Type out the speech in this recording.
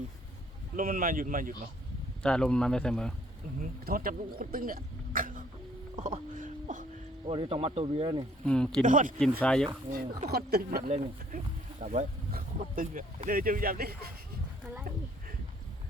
ลมมันมาหยุดมาหยุดเนาะ ใช่ลมมันไม่เสมอ อือหือทอดจับลูกโคตรตึงอ่ะ โอ้นี่ต้องมัดตัวเบียร์นี่ อืมกินทรายเยอะ โคตรตึง มัดเลยนี่จับไว้ โคตรตึงอ่ะเดี๋ยวจะจับดิ อะไร